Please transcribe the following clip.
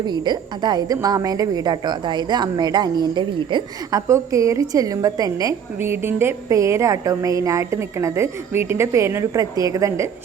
വീട്, അതായത് മാമേന്റെ വീടാട്ടോ, അതായത് അമ്മയുടെ അനിയന്റെ വീട്. അപ്പോൾ കയറി ചെല്ലുമ്പോൾ തന്നെ വീടിന്റെ പേരാട്ടോ മെയിനായിട്ട് നിൽക്കുന്നത്. വീട്ടിന്റെ പേരിനൊരു പ്രത്യേകത ഉണ്ട്.